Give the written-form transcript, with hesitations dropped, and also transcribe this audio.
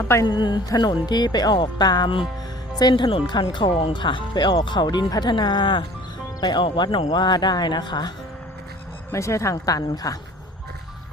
เป็นถนนที่ไปออกตามเส้นถนนคันคลองค่ะ ไปออกเขาดินพัฒนา ไปออกวัดหนองว่าได้นะคะ ไม่ใช่ทางตันค่ะ